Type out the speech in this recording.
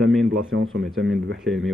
مهتمين ب la science ومهتمين بالبحث العلمي.